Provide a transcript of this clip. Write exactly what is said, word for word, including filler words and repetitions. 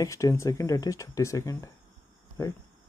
Next ten second, that is thirty second, right?